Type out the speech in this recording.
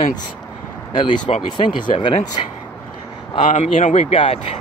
At least what we think is evidence. You know, we've got